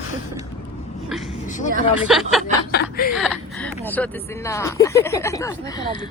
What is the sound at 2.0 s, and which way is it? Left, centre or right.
Speech, centre.